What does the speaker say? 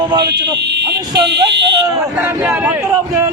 భావించిన అమిత్ షాను వెంటనే బర్తరఫ్ చేయాలి.